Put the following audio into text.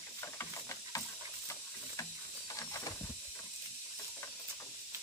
(no speech)